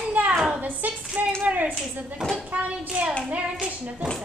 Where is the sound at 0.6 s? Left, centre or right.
Right.